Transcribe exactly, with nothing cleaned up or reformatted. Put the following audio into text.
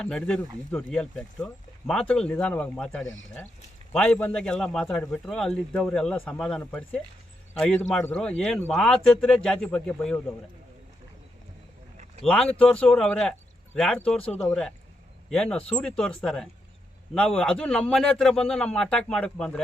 ನಡೆದಿರೋದು ಇದು real fact. ಮಾತುಗಳು ನಿಧಾನವಾಗಿ ಮಾತಾಡಿ ಅಂದರೆ ಬಾಯಿ ಬಂದಾಗೆಲ್ಲ ಮಾತಾಡಿಬಿಟ್ರು. ಅಲ್ಲಿದ್ದವರೆಲ್ಲ ಸಮಾಧಾನ ಪಡಿಸಿ ಇದು ಮಾಡಿದ್ರು. ಏನು ಮಾತೆತ್ತರೆ ಜಾತಿ ಬಗ್ಗೆ ಬೈಯೋದು ಅವರೇ, ಲಾಂಗ್ ತೋರಿಸೋರು ಅವರೇ, ರ್ಯಾಡ್ ತೋರಿಸೋದು ಅವರೇ, ಏನು ಸೂರಿ ತೋರಿಸ್ತಾರೆ. ನಾವು ಅದು ನಮ್ಮ ಮನೆ ಹತ್ರ ಬಂದು ನಮ್ಮ ಅಟ್ಯಾಕ್ ಮಾಡೋಕ್ಕೆ ಬಂದರೆ.